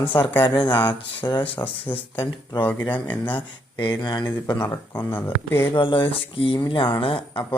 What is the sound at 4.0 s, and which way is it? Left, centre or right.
Speech, left.